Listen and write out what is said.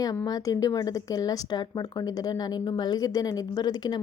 ಅಮ್ಮ ತಿಂಡಿ ಮಾಡೋದಕ್ಕೆಲ್ಲ ಸ್ಟಾರ್ಟ್ ಮಾಡ್ಕೊಂಡಿದ್ದಾರೆ. ನಾನಿನ್ನು ಮಲಗಿದ್ದೆ. ನಾನು ಎದ್ದು ಬರೋದಕ್ಕಿಂತ.